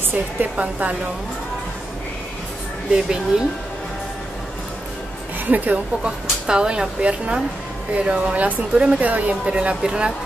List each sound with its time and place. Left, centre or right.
0.0 s speech: right
2.9 s speech: centre
5.5 s speech: right
6.4 s speech: centre